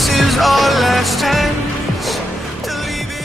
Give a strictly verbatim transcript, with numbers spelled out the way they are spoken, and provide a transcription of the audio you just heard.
This is our last chance to leave it.